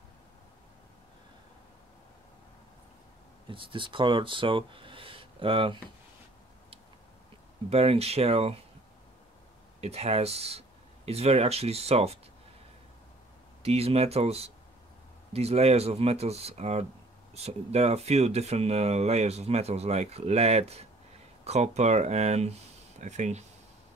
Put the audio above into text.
It's discolored, so bearing shell, it's very actually soft. These metals, these layers of metals are, so there are a few different layers of metals like lead, copper, and I think